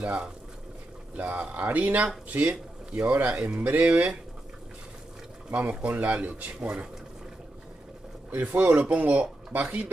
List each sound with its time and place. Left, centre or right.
0.0 s speech: right
5.5 s speech: right
8.3 s speech: right